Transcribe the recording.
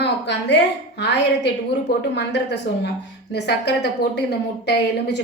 உட்காந்து 1008 ஊரு போட்டு மந்திரத்தை சொல்லணும். இந்த சக்கரத்தை போட்டு இந்த முட்டை எலுமிச்சை.